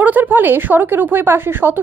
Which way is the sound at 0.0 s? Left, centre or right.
Right.